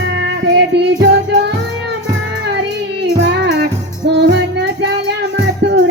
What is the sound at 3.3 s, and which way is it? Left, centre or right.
Music, right.